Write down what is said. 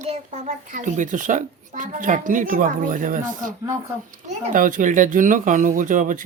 একটু বেতো শাক, একটু চাটনি, একটু পাঁপড় ভাজা, ব্যাস। তাও ছেলেটার জন্য, কারণ ও বলছে বাবা।